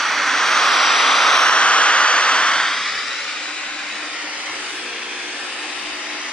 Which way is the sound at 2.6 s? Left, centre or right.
Centre.